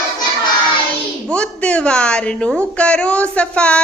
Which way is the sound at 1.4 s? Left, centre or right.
Centre.